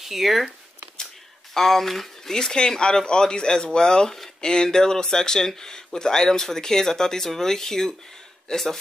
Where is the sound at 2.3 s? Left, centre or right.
Centre.